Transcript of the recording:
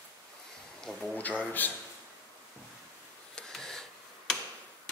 The wardrobes.